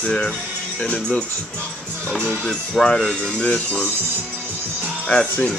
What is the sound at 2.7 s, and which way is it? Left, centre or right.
Speech, centre.